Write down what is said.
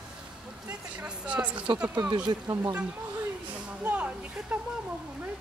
Сейчас кто-то побежит на маму. Владик, это мама вон.